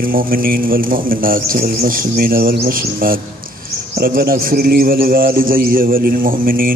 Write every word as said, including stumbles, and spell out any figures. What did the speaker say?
المؤمنين والمؤمنات والمسلمين والمسلمات. ربنا اغفر لي ولوالدي وللمؤمنين.